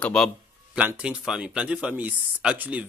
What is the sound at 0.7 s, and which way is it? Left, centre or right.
Speech, centre.